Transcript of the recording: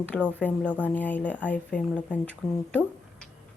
లో ఫ్లేమ్లో కానీ హై ఫ్లేమ్లో పెంచుకుంటూ.